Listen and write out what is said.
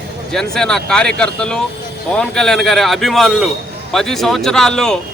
జనసేన కార్యకర్తలు, పవన్ కళ్యాణ్ గారి అభిమానులు 10 సంవత్సరాల్లో.